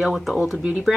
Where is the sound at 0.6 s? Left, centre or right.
Centre.